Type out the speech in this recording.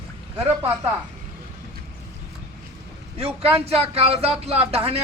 खरं पाहता युवकांच्या काळजातला डहाण्या.